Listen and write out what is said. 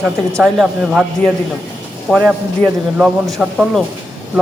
থেকে চাইলে আপনি ভাত দিয়ে দিল, পরে আপনি দিয়ে দেবেন। লবণ শর্ট পড়লো।